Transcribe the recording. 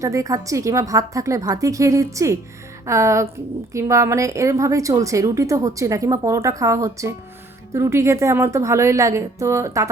দিয়ে খাচ্ছি, কিংবা ভাত থাকলে ভাতই খেয়ে নিচ্ছি, কিংবা মানে এরমভাবেই চলছে। রুটি তো হচ্ছে না, কিংবা পরোটা খাওয়া হচ্ছে। তো রুটি খেতে আমার তো ভালোই লাগে। তো।